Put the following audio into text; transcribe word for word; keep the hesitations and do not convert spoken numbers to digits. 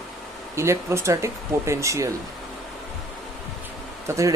Electrostatic potential. तर त्याची.